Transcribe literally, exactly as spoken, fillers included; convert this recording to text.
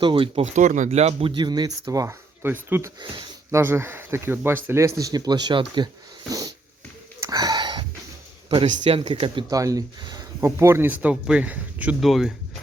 Використовують повторно для будівництва. Тобто тут навіть такі, от бачите, лестничні площадки, перестінки капітальні, опорні стовпи чудові.